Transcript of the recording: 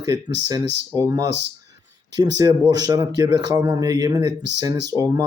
Etmişseniz olmaz. Kimseye borçlanıp gebe kalmamaya yemin etmişseniz olmaz.